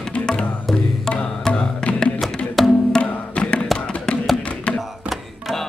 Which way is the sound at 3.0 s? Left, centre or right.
Left.